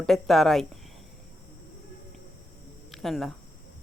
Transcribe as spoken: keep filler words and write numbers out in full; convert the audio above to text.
എത്താറായി. കണ്ട.